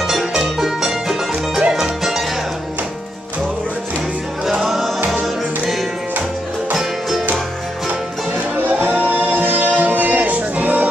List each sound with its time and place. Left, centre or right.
0.0 s music: centre
4.5 s music: centre
8.7 s music: right